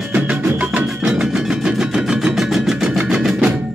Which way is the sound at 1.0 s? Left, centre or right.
Centre.